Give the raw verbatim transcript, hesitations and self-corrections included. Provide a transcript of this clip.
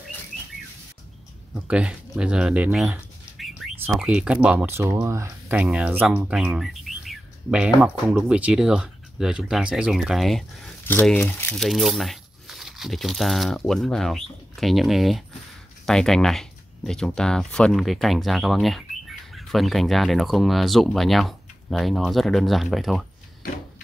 Ok, bây giờ đến sau khi cắt bỏ một số cành răm, cành bé mọc không đúng vị trí đấy rồi, giờ chúng ta sẽ dùng cái dây dây nhôm này để chúng ta uốn vào cái những cái tay cành này để chúng ta phân cái cành ra các bác nhé. Phân cành ra để nó không rụng vào nhau. Đấy, nó rất là đơn giản vậy thôi.